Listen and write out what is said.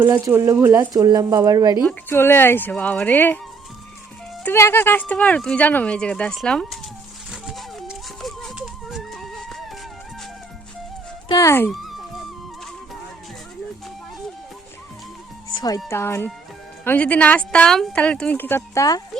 ভোলা চললো ভোলা, চললাম বাবার বাড়ি। চলে আইসো বাবা রে, তুমি একা একা আসতে পারো? তুমি জানো আমি এই জায়গাতে আসলাম। তাই শয়তান, আমি যদি না আসতাম তাহলে তুমি কি করতা?